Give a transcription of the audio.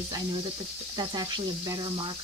I know that that's actually a better marker.